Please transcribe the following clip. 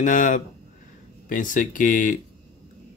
Pensé que.